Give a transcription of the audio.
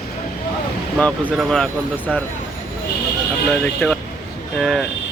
মাহফুজুর রহমান আকন্দ sir, আপনারা দেখতে।